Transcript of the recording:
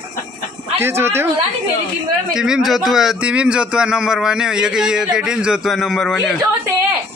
के जोत्यौ? तिमी पनि जोतुवा, तिमी पनि जोतुवा नम्बर 1 हो। यो केटी पनि जोतुवा नम्बर 1 हो। जोते।